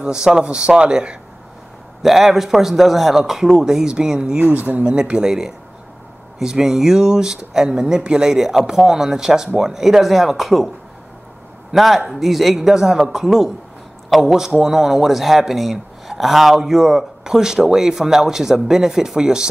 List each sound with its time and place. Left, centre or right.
0.0 s speech: centre
2.0 s speech: centre
4.6 s speech: right
4.8 s speech: right; by 10.7 s centre
11.7 s speech: centre